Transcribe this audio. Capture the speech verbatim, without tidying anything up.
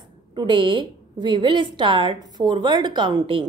Today we will start forward counting.